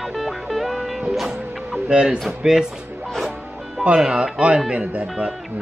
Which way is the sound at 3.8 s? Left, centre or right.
Centre.